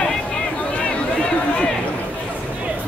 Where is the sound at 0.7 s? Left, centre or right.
Left.